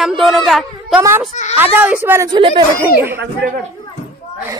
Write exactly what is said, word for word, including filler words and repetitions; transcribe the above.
हम दोनों का। तो हम आ जाओ, इस वाले झूले पे बैठेंगे।